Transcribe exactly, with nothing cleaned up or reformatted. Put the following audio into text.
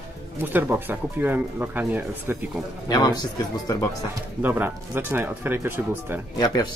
Booster boxa kupiłem lokalnie w sklepiku. Ja mam wszystkie z booster boxa. Dobra, zaczynaj, otwieraj pierwszy booster. Ja pierwszy.